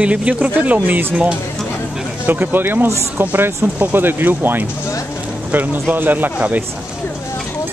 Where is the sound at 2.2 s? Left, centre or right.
Right.